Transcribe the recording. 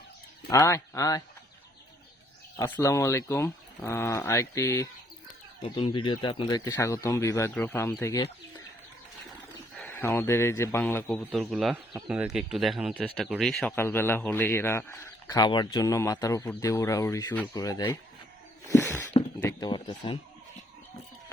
আয় আয়। আসসালামু আলাইকুম। আরেকটি নতুন ভিডিওতে আপনাদেরকে স্বাগতম বিভাগ্র ফার্ম থেকে। আমাদের এই যে বাংলা কবুতরগুলা আপনাদেরকে একটু দেখানোর চেষ্টা করি। সকালবেলা হলে এরা খাবার জন্য মাথার উপর দিয়ে উড়াউড়ি শুরু করে দেয়, দেখতে পারতেছেন।